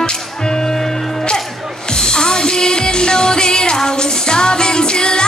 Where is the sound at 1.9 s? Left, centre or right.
Left.